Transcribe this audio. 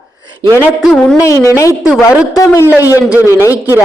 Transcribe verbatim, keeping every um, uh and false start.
எனக்கு உன்னை நினைத்து வருத்தமில்லை என்று நினைக்கிறாய்.